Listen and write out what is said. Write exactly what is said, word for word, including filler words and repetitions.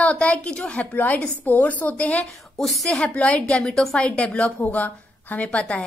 होता है कि जो हैप्लॉइड स्पोर्स होते हैं उससे haploid gametophyte develop होगा, हमें पता है।